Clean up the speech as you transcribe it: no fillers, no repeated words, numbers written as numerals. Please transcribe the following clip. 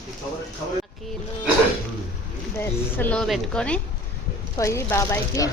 కీలు బెస్లో పెట్టుకొని పోయి బాబాయ్కి.